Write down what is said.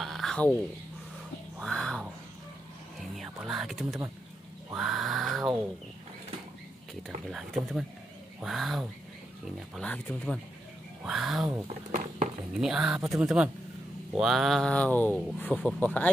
Wow. Wow. Ini apa lagi teman-teman? Wow. Kita ambil lagi teman-teman. Wow. Ini apa lagi teman-teman? Wow. Yang ini apa teman-teman? Wow.